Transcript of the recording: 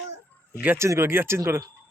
Gear change করো, gear change করো।